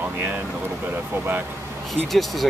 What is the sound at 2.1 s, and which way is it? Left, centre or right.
Speech, centre.